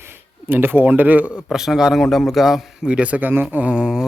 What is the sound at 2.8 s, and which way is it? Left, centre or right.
Speech, right.